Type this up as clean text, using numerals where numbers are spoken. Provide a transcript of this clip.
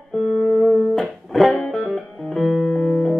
(no speech)